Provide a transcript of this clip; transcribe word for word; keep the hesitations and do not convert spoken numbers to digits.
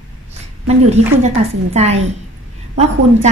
มันอยู่ที่คุณจะตัดสินใจ ว่าคุณจะ